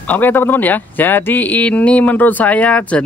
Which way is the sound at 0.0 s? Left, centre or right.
Centre.